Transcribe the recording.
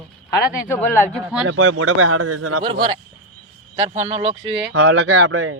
350 ભલે, લાવજે ફોન. એટલે પણ મોટા ભાઈ 350 ના. બરોબર, તાર ફોન નો લોક શું હે? હા, લખાય આપણે.